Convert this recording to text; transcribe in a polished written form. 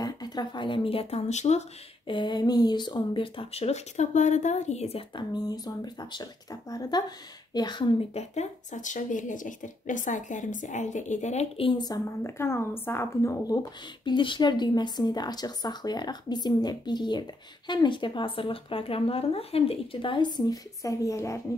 Ətraf aləmi ilə tanışlıq 1111 tapşırıq kitabları da, riyaziyyatdan 1111 tapşırıq kitabları da yaxın müddətdə satışa veriləcəkdir. Vəsaitlərimizi əldə edərək eyni zamanda kanalımıza abunə olub, bildirişlər düyməsini də açıq saxlayaraq bizimlə bir yerdə həm məktəbə hazırlıq proqramlarını, həm də ibtidai sinif səviyyələrini.